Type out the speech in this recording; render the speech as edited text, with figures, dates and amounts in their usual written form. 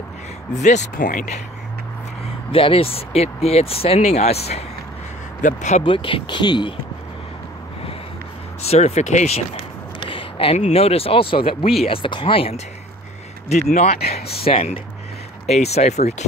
This point, that is, it's sending us the public key certification. And notice also that we, as the client, did not send a cipher key.